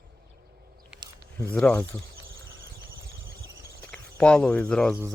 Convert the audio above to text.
Зразу. Тільки впало і зразу.